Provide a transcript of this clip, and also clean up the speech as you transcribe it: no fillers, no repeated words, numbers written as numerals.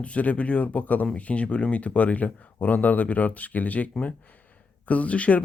Düzelebiliyor. Bakalım ikinci bölüm itibarıyla oranlarda bir artış gelecek mi? Kızılcık Şerbeti.